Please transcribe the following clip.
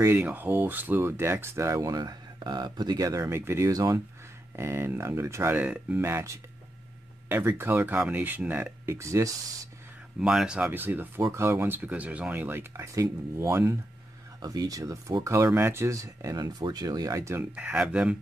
Creating a whole slew of decks that I want to put together and make videos on, and I'm going to try to match every color combination that exists, minus obviously the four color ones, because there's only like I think one of each of the four color matches, and unfortunately I don't have them.